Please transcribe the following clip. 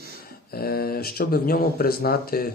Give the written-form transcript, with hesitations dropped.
щоб в ньому признати.